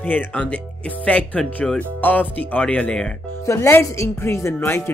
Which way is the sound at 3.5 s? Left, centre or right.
Left.